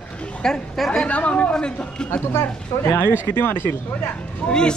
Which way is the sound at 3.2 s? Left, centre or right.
Left.